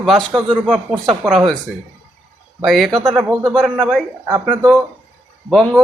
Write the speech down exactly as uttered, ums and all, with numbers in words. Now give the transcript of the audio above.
ভাস্কর্যের উপর প্রস্রাব করা হয়েছে। ভাই, এ কথাটা বলতে পারেন না ভাই? আপনি তো বঙ্গ।